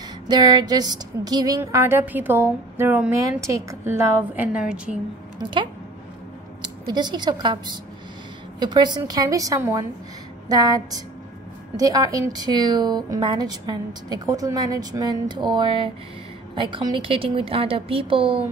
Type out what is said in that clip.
They're just giving other people the romantic love energy. Okay? With the Six of Cups, your person can be someone that they are into management, like hotel management, or like communicating with other people.